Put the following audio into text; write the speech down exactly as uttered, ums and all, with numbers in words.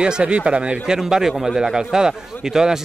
Servir para beneficiar un barrio como el de la Calzada y todas las